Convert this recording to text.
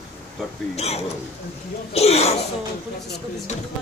Такви и заборави. Со полициско обезбедување.